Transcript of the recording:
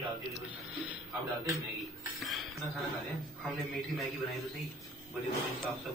डाल दिया देखो इसमें। अब डालते हैं मैगी। इतना खाना खा रहे हैं हमने, मीठी मैगी बनाई तो सही, बड़ी बड़ी साफ साफ।